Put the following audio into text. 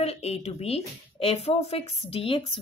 A to b f of x dx.